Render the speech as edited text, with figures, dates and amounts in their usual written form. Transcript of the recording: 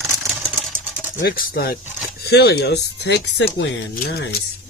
Looks like Helios takes a win. Nice.